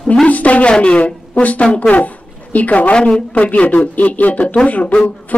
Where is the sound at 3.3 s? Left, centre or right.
Left.